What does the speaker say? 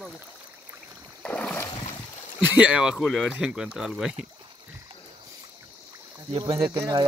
Y allá va Julio, a ver si encuentra algo ahí. Yo pensé que me iba.